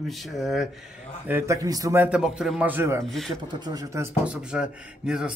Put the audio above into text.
Takim instrumentem, o którym marzyłem. Życie potoczyło się w ten sposób, że nie zostałem.